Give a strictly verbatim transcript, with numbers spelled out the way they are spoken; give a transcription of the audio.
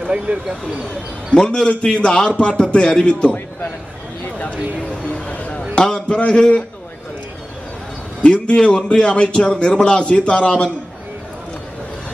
முன்னிறுத்தி இந்த ஆர்ப்பாட்டத்தை அறிவித்தோம். அதன் பிறகு இந்திய ஒன்றிய அமைச்சர் நிர்மலா சீதாராமன்.